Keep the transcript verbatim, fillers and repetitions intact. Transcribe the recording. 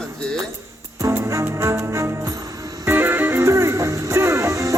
이제 Three, two.